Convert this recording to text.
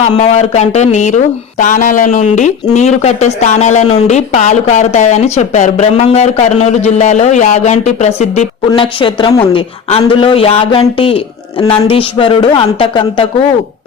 అమ్మవారి కంటే నీరు స్థానాల నుండి నీరు కట్టే స్థానాల నుండి పాలు కారుతాయని చెప్పారు. బ్రహ్మంగారి కర్నూలు జిల్లాలో యాగంటి ప్రసిద్ధి పుణ్యక్షేత్రం ఉంది. అందులో యాగంటి నందీశ్వరుడు అంతకంతకు.